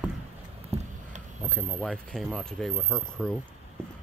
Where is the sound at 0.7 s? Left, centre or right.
Right.